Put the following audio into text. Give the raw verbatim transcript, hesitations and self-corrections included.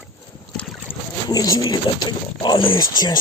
Nie dźwignę tego, ale jest ciężki.